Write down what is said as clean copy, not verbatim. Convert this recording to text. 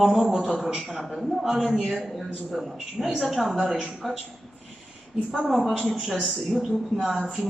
Pomogło to troszkę na pewno, ale nie w zupełności. No i zaczęłam dalej szukać i wpadłam właśnie przez YouTube na film.